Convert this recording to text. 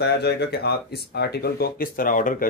बताया जाएगा कि आप इस आर्टिकल को किस तरह ऑर्डर कर।